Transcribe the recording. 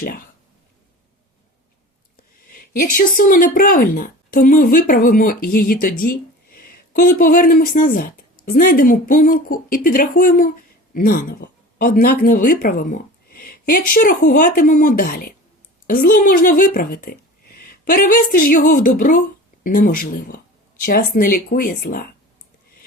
Шлях. Якщо сума неправильна, то ми виправимо її тоді, коли повернемось назад, знайдемо помилку і підрахуємо наново. Однак не виправимо, якщо рахуватимемо далі. Зло можна виправити, перевести ж його в добро неможливо. Час не лікує зла.